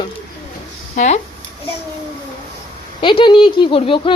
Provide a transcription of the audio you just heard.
হ্যাঁ, এটা নিয়ে কি করবি ওখানে?